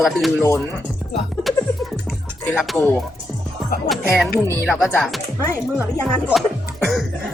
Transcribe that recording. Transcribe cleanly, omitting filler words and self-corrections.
กระตือรือร้น เคล็ดลับโก แทนพรุ่งนี้เราก็จะ ไม่มึงอะไปเคลียร์งานก่อน